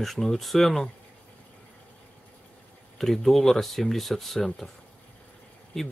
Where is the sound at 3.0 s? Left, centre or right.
Centre.